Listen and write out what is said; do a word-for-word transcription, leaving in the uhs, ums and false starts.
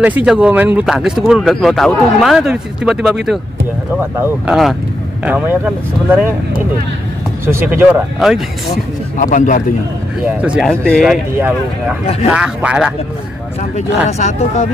Lesti jago main bulu tangkis tuh, gue udah, udah tahu tuh gimana tuh tiba-tiba begitu. Ya, lo nggak tahu. Ah. Namanya kan sebenarnya ini Susi Kejora. Oh iya. Apa itu artinya? Iya. Susianti. Susianti ya lu. Ah, parah. Sampai juara satu Pak.